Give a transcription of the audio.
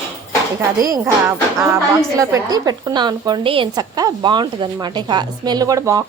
ఇక అది ఇంకా ఆ బాక్స్లో పెట్టుకున్నాం అనుకోండి, చక్కగా బాగుంటుంది అనమాట. ఇక స్మెల్ కూడా.